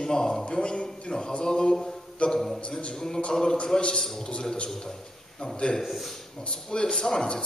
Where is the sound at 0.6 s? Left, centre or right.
Left.